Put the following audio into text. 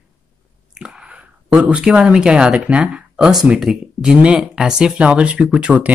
और उसके बाद हमें क्या याद रखना है, असिमेट्रिक, जिनमें ऐसे फ्लावर्स भी कुछ होते